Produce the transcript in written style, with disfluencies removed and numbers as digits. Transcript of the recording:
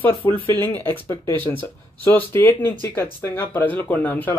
For fulfilling expectations. So state నుంచి ఖచ్చితంగా ప్రజలు కొన్ని అంశాలు.